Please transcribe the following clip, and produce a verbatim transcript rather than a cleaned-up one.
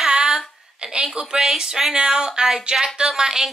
I have an ankle brace right now. I jacked up my ankle.